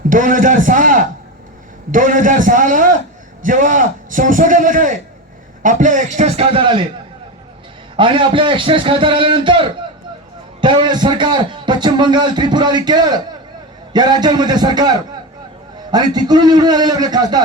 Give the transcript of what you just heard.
2006ला जेव्हा संसदेमध्ये आपले एक्सप्रेस खासदार आले आणि आपल्या एक्सप्रेस खासदार आल्यानंतर त्यावेळेस सरकार पश्चिम बंगाल, त्रिपुरा आणि केरळ या राज्यांमध्ये सरकार आणि तिकडून निवडून आलेले आपले खासदार.